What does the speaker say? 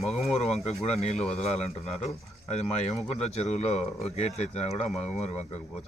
మొగమూరు వంకకు కూడా నీళ్లు వదలాలంటున్నారు. అది మా యమకుంట్ల చెరువులో గేట్లు ఎత్తినా కూడా మొగమూరు వంకకు పోతుంది.